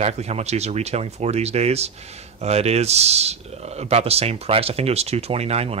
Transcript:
Exactly how much these are retailing for these days. It is about the same price. I think it was $229 when